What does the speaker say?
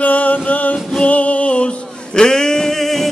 Θάνατος.